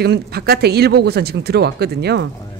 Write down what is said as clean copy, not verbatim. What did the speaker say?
지금 바깥에 일 보고선 지금 들어왔거든요.